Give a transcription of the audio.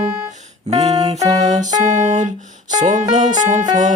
Mi, fa, sol, sol, la, sol, fa.